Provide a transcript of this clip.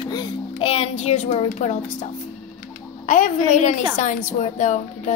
And here's where we put all the stuff. I haven't made any signs for it though, because.